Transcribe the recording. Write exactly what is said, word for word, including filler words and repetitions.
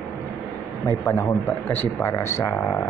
May panahon pa kasi para sa